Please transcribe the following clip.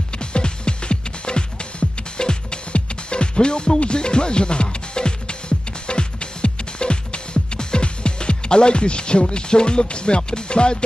For your music pleasure now. I like this tune. This tune lifts me up inside the